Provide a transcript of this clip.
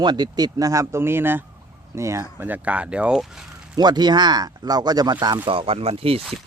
งวดติดๆนะครับ ตรงนี้นะ นี่ฮะบรรยากาศเดี๋ยว งวดที่ 5 เราก็จะมาตามต่อกันวันที่